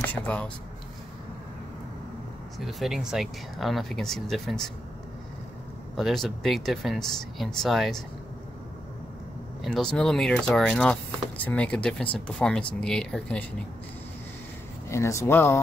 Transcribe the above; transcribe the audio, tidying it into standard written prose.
Valves. See the fittings, like, I don't know if you can see the difference, but there's a big difference in size, and those millimeters are enough to make a difference in performance in the air conditioning. And as well,